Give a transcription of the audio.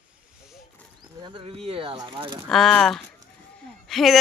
Review చేయాలా బాగా. ఇది.